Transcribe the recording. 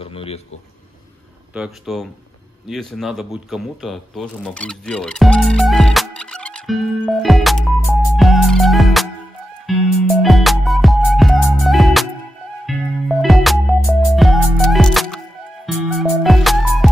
Резку. Так что, если надо будет кому-то, тоже могу сделать.